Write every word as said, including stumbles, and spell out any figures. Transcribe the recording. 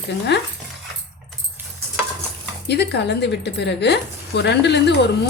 இது கலந்து விட்ட பிறகு ஒரு ரெண்டுலேருந்து ஒரு மூணு.